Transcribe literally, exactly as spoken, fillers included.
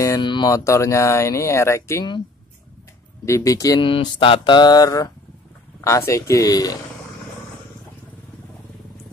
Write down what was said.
Motornya ini R X King dibikin starter A C G.